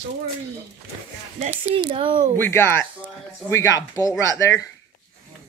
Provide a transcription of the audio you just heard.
Story. Let's see though. We got Bolt right there.